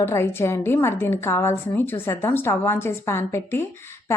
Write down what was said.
Try చేయండి. మరి దీనికి కావాల్సినవి చూసేద్దాం. స్టవ్ ఆన్ చేసి ప్యాన్ పెట్టి